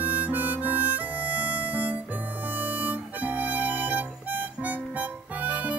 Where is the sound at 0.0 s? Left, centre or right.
Right.